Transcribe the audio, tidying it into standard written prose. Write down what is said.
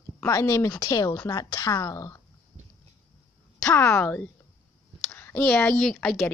My name is Tails, not Tal. Tal. Yeah, I get it.